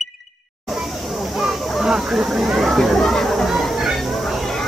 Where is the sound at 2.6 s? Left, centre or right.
Centre.